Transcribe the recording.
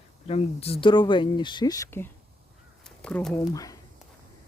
Прям здоровенні шишки кругом.